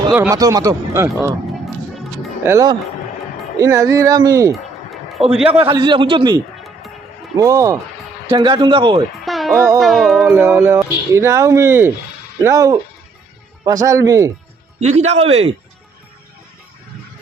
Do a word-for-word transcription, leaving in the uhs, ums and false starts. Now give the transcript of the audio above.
মাতো মাতো। হ্যালো, ই নাজির আমি। ও ভিডিয়া কয় খালি জিরা শুনছত নি? মো। ঠেঙ্গা টুঙ্গা কয়। ও ও ও, ওলে ওলে, ই নাও মি নাও পাসাল মি। ই কিতা কবে?